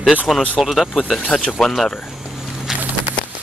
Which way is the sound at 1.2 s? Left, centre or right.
Centre.